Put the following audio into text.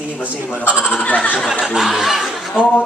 Masing mo na kung gano'n siya makatulog. Oo.